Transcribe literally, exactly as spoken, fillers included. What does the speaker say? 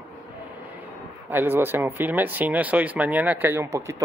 Ahí les voy a hacer un filme. Si no es hoy, es mañana, que haya un poquito.